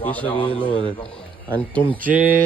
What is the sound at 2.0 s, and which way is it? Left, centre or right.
Speech, centre.